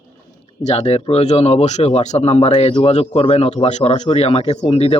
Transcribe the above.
যাদের প্রয়োজন অবশ্যই হোয়াটসঅ্যাপ নাম্বারে যোগাযোগ করবেন অথবা সরাসরি আমাকে ফোন দিতে।